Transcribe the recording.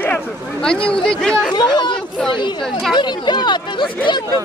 Они улетят, они останутся. Ну, ребята, ну.